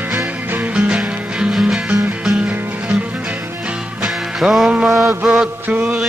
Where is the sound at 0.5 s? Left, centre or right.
Centre.